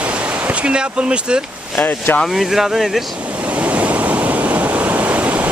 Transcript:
3 günde yapılmıştır. Evet, camimizin adı nedir?